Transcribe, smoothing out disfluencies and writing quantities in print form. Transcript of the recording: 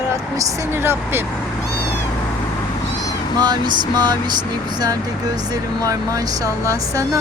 Yaratmış seni Rabbim. Maviş maviş ne güzel de gözlerin var maşallah sana.